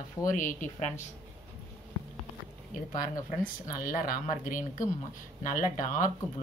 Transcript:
480 friends. இது பாருங்கள் friends, நல்லா ராமர் க்ரீனுக்கு நல்லா டார்க் ப்ளூ.